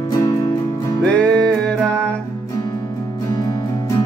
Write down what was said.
That I.